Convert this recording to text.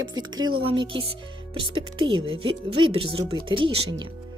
Відкрило вам якісь перспективи, вибір зробити, рішення.